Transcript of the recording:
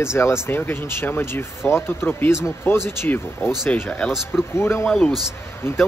Elas têm o que a gente chama de fototropismo positivo, ou seja, elas procuram a luz. Então,